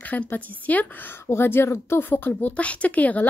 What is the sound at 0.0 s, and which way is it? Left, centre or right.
Speech, left.